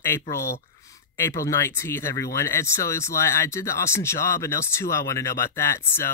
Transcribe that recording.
April 19th, everyone. And so it's like, I did the awesome job, and else too, I want to know about that. So.